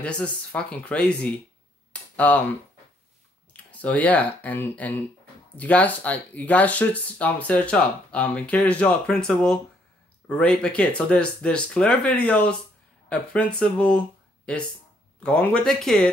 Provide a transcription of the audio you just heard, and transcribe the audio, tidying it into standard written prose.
This is fucking crazy. So yeah, and you guys should search up in Kiryas Joel, principal rape a kid. So there's clear videos. A principal is going with the kid.